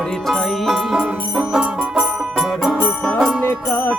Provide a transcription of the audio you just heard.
ঠাই। ঝড় তুফানে।